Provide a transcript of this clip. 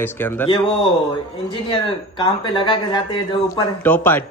इसके अंदर। ये वो इंजीनियर काम पे लगा के जाते हैं जो ऊपर टोपा।